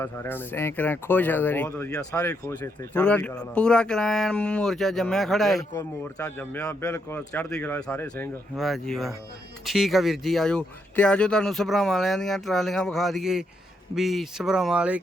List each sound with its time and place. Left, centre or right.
0.0 s speech: centre